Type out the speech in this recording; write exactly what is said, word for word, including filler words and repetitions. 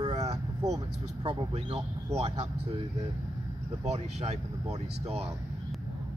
Uh, performance was probably not quite up to the, the body shape and the body style.